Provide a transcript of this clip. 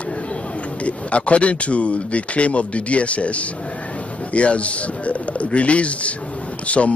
According to the claim of the DSS, he has released some